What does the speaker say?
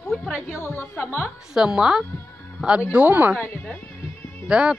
Путь проделала сама? Сама? От дома? Помогали, да? Да.